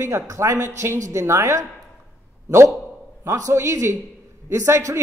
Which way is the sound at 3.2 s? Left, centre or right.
Right.